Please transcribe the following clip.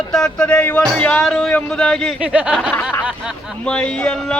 ಗೊತ್ತಾಗ್ತದೆ ಇವನು ಯಾರು ಎಂಬುದಾಗಿ. ಮೈಯೆಲ್ಲ.